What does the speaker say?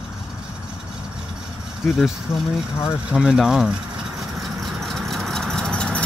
Dude, there's so many cars coming down.